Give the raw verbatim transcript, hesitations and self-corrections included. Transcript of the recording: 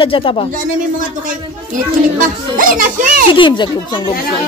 Dyan ba? Diyan na may mga to kay init-init pa. Dali na siya. Sige, lugsong lugsong.